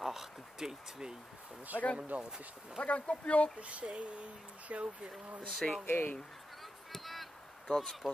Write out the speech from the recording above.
Ach, de D2 van de Zwammerdam, wat is dat nou? Lekker een kopje op. De C zoveel. De C1. Dat is pas.